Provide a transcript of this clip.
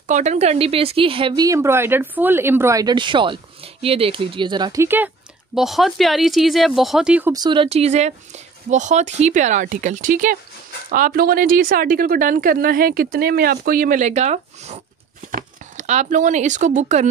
Cotton करंडी पे इसकी heavy embroidered full embroidered shawl, ये देख लीजिए ज़रा, ठीक है। बहुत प्यारी चीज़ है, बहुत ही खूबसूरत चीज़ है, बहुत ही प्यारा आर्टिकल, ठीक है। आप लोगों ने जी इस आर्टिकल को डन करना है। कितने में आपको ये मिलेगा, आप लोगों ने इसको बुक करना।